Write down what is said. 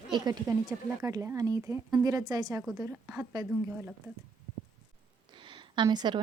एका ठिकाणी चपला काढल्या आणि इथे मंदिरात जायच्या अगोदर हातपाय धुवून घ्यावे लागतात. आम्ही सर्व.